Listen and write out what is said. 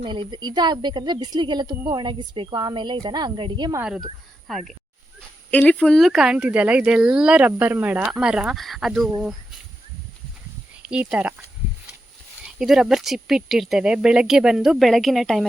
ಮೇಲೆ ಇದಾಗಬೇಕಂದ್ರೆ ಬಿಸಿಲಿಗೆಲ್ಲ ತುಂಬ ಒಣಗಿಸಬೇಕು. ಆಮೇಲೆ ಇದನ್ನು ಅಂಗಡಿಗೆ ಮಾರೋದು. ಹಾಗೆ ಇಲ್ಲಿ ಫುಲ್ಲು ಕಾಣ್ತಿದೆಯಲ್ಲ, ಇದೆಲ್ಲ ರಬ್ಬರ್ ಮರ. ಅದು ಈ ಥರ ಇದು ರಬ್ಬರ್ ಚಿಪ್ಪಿಟ್ಟಿರ್ತೇವೆ. ಬೆಳಗ್ಗೆ ಬಂದು ಬೆಳಗಿನ ಟೈಮಲ್ಲಿ.